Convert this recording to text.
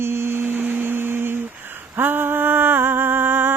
Ah.